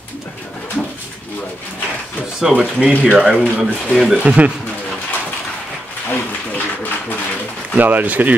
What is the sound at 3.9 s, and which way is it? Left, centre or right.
Speech, centre.